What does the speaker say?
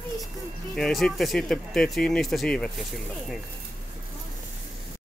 50. Ja sitten teet niistä siivet ja sillä. Niin.